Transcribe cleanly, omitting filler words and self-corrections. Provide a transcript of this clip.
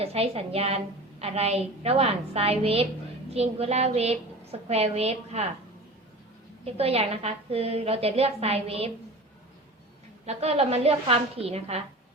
จะใช้สัญญาณอะไรระหว่าง sine wave triangular wave square wave ค่ะ ยกตัวอย่างนะคะ คือเราจะเลือก sine wave แล้วก็เรามาเลือกความถี่นะคะ